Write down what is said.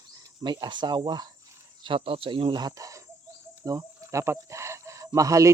May asawa. Shout out sa inyong lahat, no? Dapat mahalin.